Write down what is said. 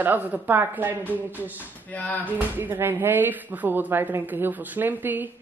Er zijn altijd een paar kleine dingetjes die niet iedereen heeft. Bijvoorbeeld wij drinken heel veel Slimpy.